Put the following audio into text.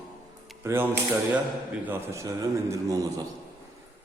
Real müştəriyə bir daha təkrar edirəm, endirim olunacaq.